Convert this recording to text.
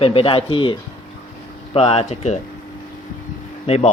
เป็นไปได้ที่ ปลาจะเกิด ในบ่อ